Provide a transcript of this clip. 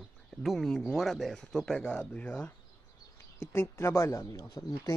Domingo, uma hora dessa, tô pegado já. E tem que trabalhar, amigão, sabe? Não tem.